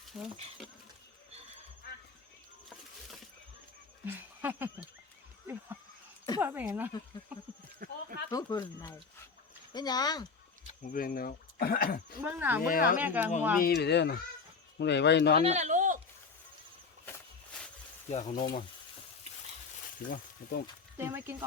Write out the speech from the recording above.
ว่าเป็นไงนะ คุณนายเป็นหยัง บ่เป็นแล้ว เบื้องหน้าเบื้องหน้าแม่กับหัว มีไปเด้อนะมื้อไหนไว้นอน นั่นแหละลูก อยากขนมอ่ะ กินบ่ไม่ต้อง เจมากินก่อน